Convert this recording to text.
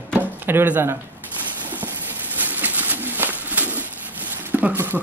അടിപൊളി സാധനം.